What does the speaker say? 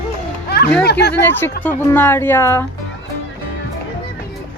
Gökyüzüne çıktı bunlar ya.